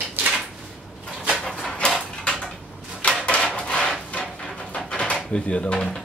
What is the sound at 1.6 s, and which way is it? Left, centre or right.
Dog, centre.